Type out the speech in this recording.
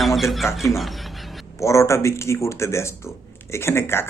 আমাদের কাকিমা পরোটা বিক্রি করতে ব্যস্ত। এখানে কাকা।